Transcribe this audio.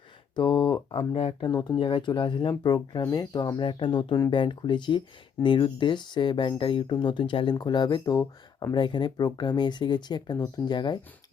তো আমরা একটা নতুন জায়গায় চলে আসলাম প্রোগ্রামে। তো আমরা একটা নতুন ব্যান্ড খুলেছি, নিরুদ্দেশ। সে ব্যান্ডটার ইউটিউব নতুন চ্যানেল খোলা হবে। তো আমরা এখানে প্রোগ্রামে এসে গেছি একটা নতুন জায়গায়।